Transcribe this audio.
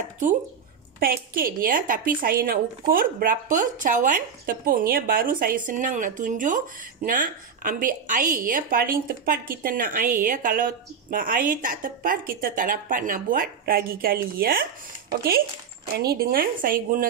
Satu paket ya, tapi saya nak ukur berapa cawan tepung ya, baru saya senang nak tunjuk nak ambil air ya. Paling tepat kita nak air ya. Kalau air tak tepat, kita tak dapat nak buat ragi kali ya. Okey, yang ni dengan saya guna.